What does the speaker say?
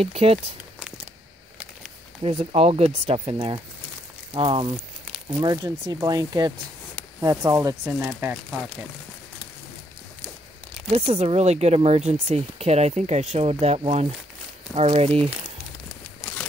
Kit. There's all good stuff in there. Emergency blanket. That's all that's in that back pocket. This is a really good emergency kit. I think I showed that one already.